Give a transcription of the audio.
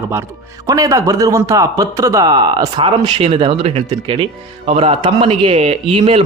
ಆಗಬಾರ್ದು. ಕೊನೆಯದಾಗಿ ಬರೆದಿರುವಂತಹ ಪತ್ರದ ಸಾರಾಂಶ ಏನಿದೆ ಅನ್ನೋದನ್ನ ಹೇಳ್ತೀನಿ ಕೇಳಿ. ಅವರ ತಮ್ಮನಿಗೆ ಇಮೇಲ್.